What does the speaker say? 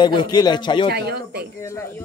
Güisquil es chayote. Chayote.